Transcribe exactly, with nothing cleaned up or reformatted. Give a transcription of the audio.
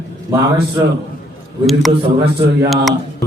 महाराष्ट्र विरुद्ध सौराष्ट्र या.